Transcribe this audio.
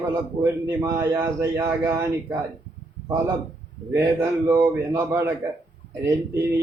పూర్ణిమాయాస యాగాని కాని ఫలం వేదంలో వినబడక రెంటిని.